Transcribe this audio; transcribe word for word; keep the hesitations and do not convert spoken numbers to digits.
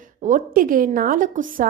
ಒಟ್ಟಿಗೆ ನಾಲ್ಕು.